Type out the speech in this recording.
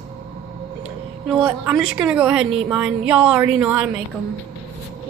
You know what? I'm just gonna go ahead and eat mine. Y'all already know how to make them.